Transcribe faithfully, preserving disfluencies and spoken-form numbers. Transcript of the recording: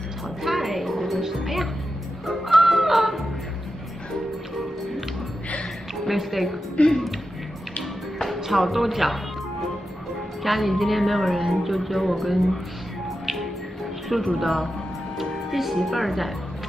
炒菜，这就是，哎呀，啊，mistake，炒豆角。家里今天没有人，就只有我跟宿主的弟媳妇儿在。